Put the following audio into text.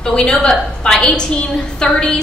But we know that by 1830s,